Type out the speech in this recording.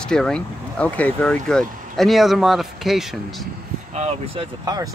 Steering. Okay, very good. Any other modifications? Besides the power